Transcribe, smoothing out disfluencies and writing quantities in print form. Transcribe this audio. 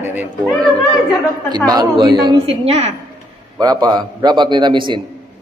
Handphone, Wajar dokter tahu Bikin malu aja. Klindamisinnya. Berapa? Berapa klindamisin?